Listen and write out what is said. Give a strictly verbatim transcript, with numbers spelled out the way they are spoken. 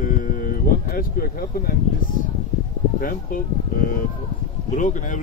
Uh, one earthquake happened and this temple uh, broken every.